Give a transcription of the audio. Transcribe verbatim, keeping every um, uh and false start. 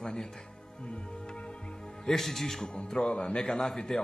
Planeta. Este disco controla a meganave Delta.